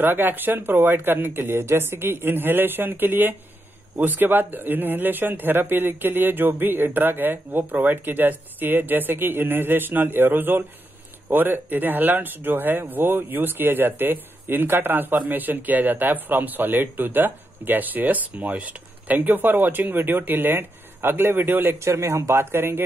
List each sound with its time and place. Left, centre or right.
0.0 s speech: right
21.7 s speech: right